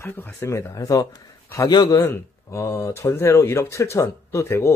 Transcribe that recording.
것 같습니다. 그래서 가격은 전세로 1억 7천도 되고.